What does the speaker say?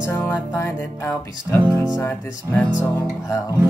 Till I find it, I'll be stuck inside this metal hell.